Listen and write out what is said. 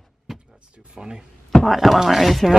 That's too funny. What? That one went right through.